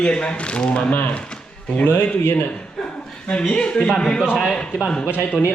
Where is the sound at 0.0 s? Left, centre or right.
Left.